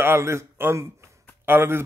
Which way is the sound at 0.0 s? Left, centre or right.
Right.